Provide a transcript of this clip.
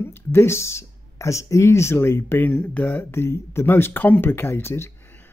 This has easily been the most complicated.